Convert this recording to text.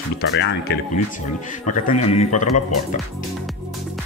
Sfruttare anche le punizioni, ma Catania non inquadra la porta.